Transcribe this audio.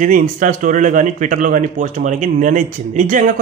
ఇది ఇన్స్టా స్టోరీలో కానీ ట్విట్టర్ లో కానీ పోస్ట్ మనకి నిన్ననే ఇచ్చింది. నిజంగా.